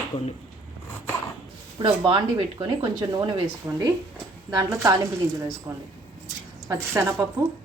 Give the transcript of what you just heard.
ఇప్పుడు ఒక బాండి పెట్టుకొని కొంచెం నూనె వేసుకోండి. దాంట్లో తాలింపు గింజలు వేసుకోండి. పచ్చిశనగపప్పు,